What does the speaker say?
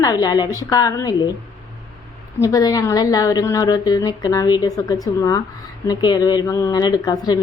ഉണ്ടാവില്ല അല്ലേ? പക്ഷെ കാണുന്നില്ലേ? ഇനിയിപ്പോൾ ഇത് ഞങ്ങളെല്ലാവരും ഇങ്ങനെ ഓരോരുത്തർ നിൽക്കണ വീഡിയോസൊക്കെ ചുമ്മാ ഇങ്ങനെ കയറി വരുമ്പോൾ ഇങ്ങനെ എടുക്കാൻ ശ്രമിക്കും.